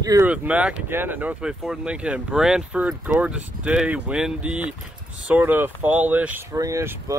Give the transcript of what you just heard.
You're here with Mac again at Northway Ford and Lincoln in Brantford. Gorgeous day, windy, sort of fallish, springish, but